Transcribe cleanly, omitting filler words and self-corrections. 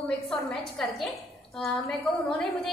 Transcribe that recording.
Mix और match करके मैं कहूँ उन्होंने मुझे।